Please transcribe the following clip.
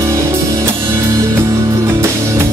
(no speech)